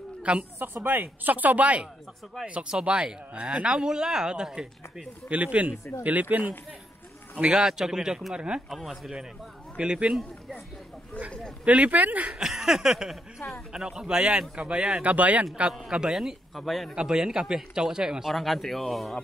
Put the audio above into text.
Sok sobay. Sok sobay. Sok sobay. Sok sobay. Nah, namula oke. Filipin. Filipin. Niga jokum-jokum ha? Apa Mas Filipin? Filipin. Filipin? Ano, kabayan, kabayan. Kabayan, kabayan nih. Kabayan. Kabayan ini kabeh cowok cewek, Mas. Orang country. Oh.